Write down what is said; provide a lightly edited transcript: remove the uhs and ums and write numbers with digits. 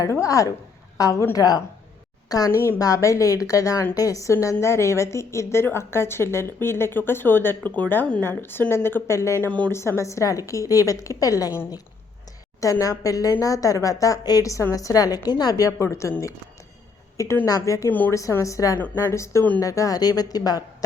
ఆరు. అవునరా, కానీ బాబాయ్ లేడు కదా అంటే సునంద, రేవతి ఇద్దరు అక్క చెల్లెలు. వీళ్ళకి ఒక సోదరుడు కూడా ఉన్నాడు. సునందకు పెళ్ళైన 3 సంవత్సరాలకి రేవతికి పెళ్ళయింది. తన పెళ్ళైన తర్వాత 7 సంవత్సరాలకి నవ్య పుడుతుంది. ఇటు నవ్యకి 3 సంవత్సరాలు నడుస్తూ ఉండగా రేవతి భర్త.